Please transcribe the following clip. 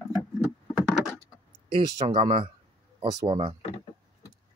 I ściągamy osłonę.